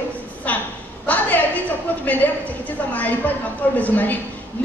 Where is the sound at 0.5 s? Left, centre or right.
Left.